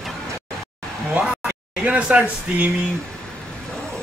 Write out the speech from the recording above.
Why? You're gonna start steaming? No.